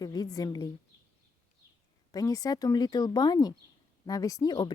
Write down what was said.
Від землі. Пенісетум Little Bunny навесні.